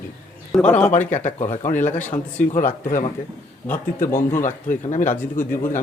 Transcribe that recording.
আবার আমার বাড়িকে অ্যাটাক করা হয়, কারণ এলাকার শান্তি শৃঙ্খলা রাখতে হয় আমাকে, ভ্রাতৃত্বের বন্ধন রাখতে হয়। এখানে আমি রাজনীতি করি দীর্ঘদিন।